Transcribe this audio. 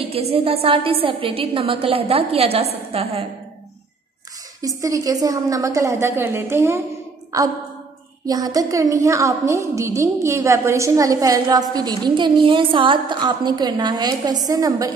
तरीके से the salt is separated, नमक अलहदा किया जा सकता है। इस तरीके से हम नमक अलहदा कर लेते हैं। अब यहाँ तक करनी है आपने रीडिंग, ये इवेपोरेशन वाले पैराग्राफ की रीडिंग करनी है। साथ आपने करना है क्वेश्चन नंबर।